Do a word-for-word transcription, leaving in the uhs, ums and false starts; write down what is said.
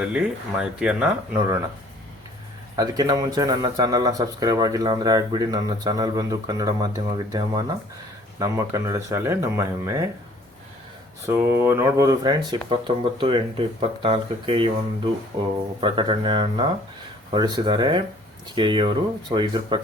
ಮಾಹಿತಿಯನ್ನು ನೋಡೋಣ. ಅದಕ್ಕಿಂತ ಮುಂಚೆ ನನ್ನ ಚಾನಲ್ನ ಸಬ್ಸ್ಕ್ರೈಬ್ ಆಗಿಲ್ಲ ಅಂದರೆ ಆಗಿಬಿಡಿ. ನನ್ನ ಚಾನಲ್ ಬಂದು ಕನ್ನಡ ಮಾಧ್ಯಮ ವಿದ್ಯಮಾನ, ನಮ್ಮ ಕನ್ನಡ ಶಾಲೆ ನಮ್ಮ ಹೆಮ್ಮೆ. ಸೊ ನೋಡ್ಬೋದು ಫ್ರೆಂಡ್ಸ್, ಇಪ್ಪತ್ತೊಂಬತ್ತು ಎಂಟು ಇಪ್ಪತ್ನಾಲ್ಕಕ್ಕೆ ಈ ಒಂದು ಆ, ಪ್ರಕಟಣೆಯನ್ನು ಹೊರಡಿಸಿದ್ದಾರೆ ಕೆ ಅವರು. ಸೊ ಇದ್ರ ಪ್ರಕಾರ.